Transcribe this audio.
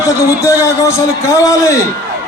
ఉద్యోగ అవకాశాలు కావాలి.